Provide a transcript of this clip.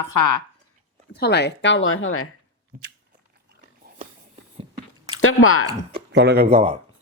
คาเท่าไหร่900เท่าไหร่จักบาท 999 บาท.